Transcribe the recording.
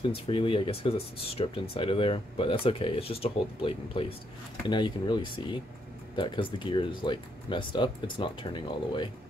Spins freely, I guess because it's stripped inside of there, but that's okay. It's just to hold the blade in place. And now you can really see that because the gear is like messed up, it's not turning all the way.